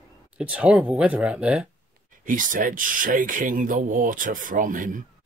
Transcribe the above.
It's horrible weather out there, he said, shaking the water from him.